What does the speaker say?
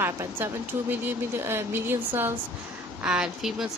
5.72 million cells, and females.